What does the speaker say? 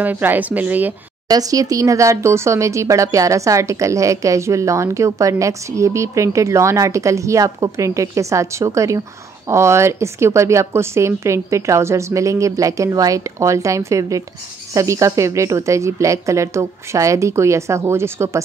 हमें प्राइस मिल रही है। जस्ट ये 3200 में जी बड़ा प्यारा सा आर्टिकल है कैजुअल लॉन के ऊपर। नेक्स्ट ये भी printed lawn article ही आपको प्रिंटेड के साथ शो कर रही हूँ और इसके ऊपर भी आपको सेम प्रिंट पे ट्राउज़र्स मिलेंगे, black and white, all time favourite, सभी का फेवरेट होता है जी ब्लैक कलर, तो शायद ही कोई ऐसा हो जिसको पसंद।